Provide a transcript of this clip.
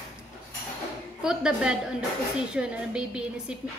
Put the bed on the position and the baby in a